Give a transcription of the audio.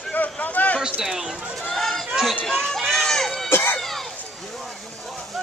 First down, 20.